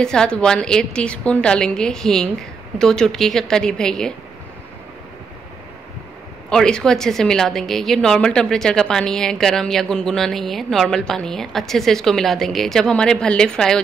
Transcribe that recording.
के साथ 1/8 टीस्पून डालेंगे हींग, 2 चुटकी के करीब है ये, और इसको अच्छे से मिला देंगे। ये नॉर्मल टेम्परेचर का पानी है, गर्म या गुनगुना नहीं है, नॉर्मल पानी है। अच्छे से इसको मिला देंगे। जब हमारे भल्ले फ्राई हो